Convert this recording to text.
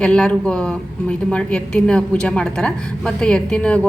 ಎಲ್ಲರೂ ಇದು ಮಾಡಿ ಎತ್ತಿನ ಪೂಜೆ ಮಾಡ್ತಾರೆ. ಮತ್ತು ಎತ್ತಿನ.